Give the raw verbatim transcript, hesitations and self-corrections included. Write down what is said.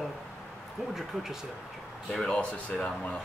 What would your coaches say about you? They would also say that I'm one of the